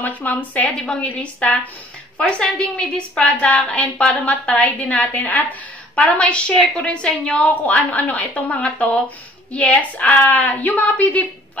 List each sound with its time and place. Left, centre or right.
0.0 s a woman's voice: left; by 3.3 s centre
3.5 s a woman's voice: left
6.5 s a woman's voice: centre
7.4 s a woman's voice: left